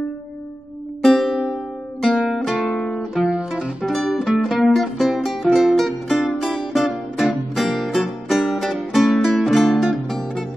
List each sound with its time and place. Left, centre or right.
1.0 s music: centre
1.5 s music: centre
2.7 s guitar: centre
3.3 s music: right
3.8 s music: centre
4.4 s music: centre